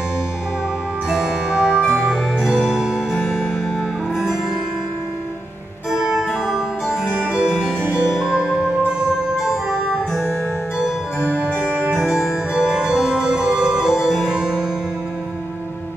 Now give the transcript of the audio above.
(no speech)